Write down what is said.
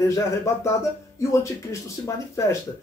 É arrebatada e o anticristo se manifesta.